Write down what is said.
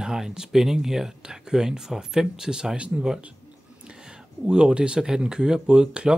Har en spænding her, der kører ind fra 5 til 16 volt. Udover det, så kan den køre både clock.